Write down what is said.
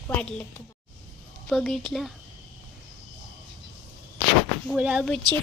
वाटलं तुम्हाला? बघितलं गुलाबाचे.